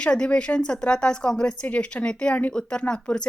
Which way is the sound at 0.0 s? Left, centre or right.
Centre.